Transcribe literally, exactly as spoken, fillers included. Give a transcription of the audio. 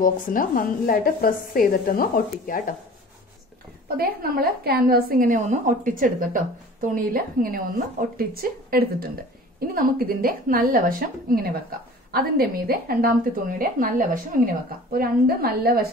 ബോക്സിന് നല്ലതായിട്ട് പ്രസ് ചെയ്തിട്ടൊന്ന് ഒട്ടിക്കുക കേട്ടോ. അപ്പൊ അതേ നമ്മള് ക്യാൻവാസ് ഇങ്ങനെ ഒന്ന് ഒട്ടിച്ചെടുത്തിട്ടോ, തുണിയിൽ ഇങ്ങനെ ഒന്ന് ഒട്ടിച്ച് എടുത്തിട്ടുണ്ട്. ഇനി നമുക്കിതിന്റെ നല്ല വശം ഇങ്ങനെ വെക്കാം. അതിന്റെ മീതെ രണ്ടാമത്തെ തുണിയുടെ നല്ല വശം ഇങ്ങനെ വെക്കാം. അപ്പൊ രണ്ട് നല്ല വശം.